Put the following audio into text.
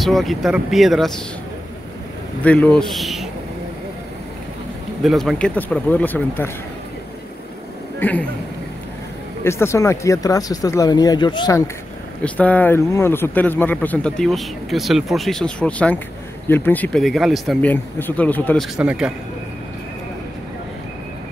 A quitar piedras de las banquetas para poderlas aventar. Esta zona aquí atrás, esta es la avenida George Cinq. Está uno de los hoteles más representativos, que es el Four Seasons Fort Cinq, y el Príncipe de Gales también. Es otro de los hoteles que están acá.